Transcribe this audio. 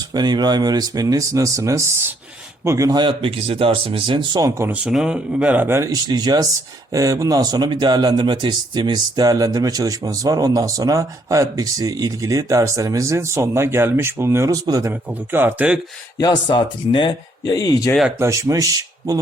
Ben İbrahim öğretmeniniz. Nasılsınız? Bugün hayat bilgisi dersimizin son konusunu beraber işleyeceğiz. Bundan sonra bir değerlendirme testimiz, değerlendirme çalışmamız var. Ondan sonra hayat bilgisi ilgili derslerimizin sonuna gelmiş bulunuyoruz. Bu da demek oluyor ki artık yaz tatiline iyice yaklaşmış.